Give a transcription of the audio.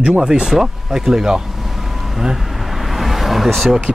De uma vez só. Olha que legal, né? Desceu aqui.